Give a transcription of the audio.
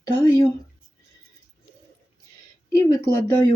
Таю і викладаю.